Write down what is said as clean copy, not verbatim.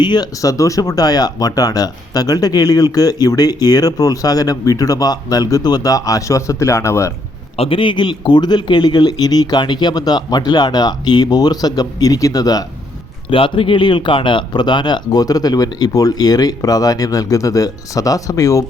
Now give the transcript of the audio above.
വലിയ സന്തോഷമുണ്ടായ മട്ടാണ്. തങ്ങളുടെ കേളികൾക്ക് ഇവിടെ ഏറെ പ്രോത്സാഹനം വീട്ടുടമ നൽകുന്നുവെന്ന ആശ്വാസത്തിലാണവർ. അങ്ങനെയെങ്കിൽ കൂടുതൽ കേളികൾ ഇനി കാണിക്കാമെന്ന മട്ടിലാണ് ഈ മൂവർ സംഘം ഇരിക്കുന്നത്. രാത്രി കേളികൾക്കാണ് പ്രധാന ഗോത്രത്തലവൻ ഇപ്പോൾ ഏറെ പ്രാധാന്യം നൽകുന്നത്. സദാസമയവും.